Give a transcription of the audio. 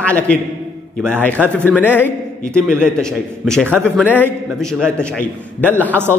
على كده. يبقى هيخفف المناهج يتم إلغاء التشعيب، مش هيخفف مناهج مفيش إلغاء التشعيب. ده اللي حصل.